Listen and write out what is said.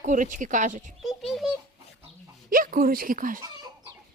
Курочки кажуть. Як курочки кажуть?